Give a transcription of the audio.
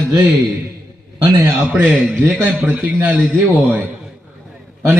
જઈ અને આપણે જે કઈ પ્રતિજ્ઞા લીધી હોય અને.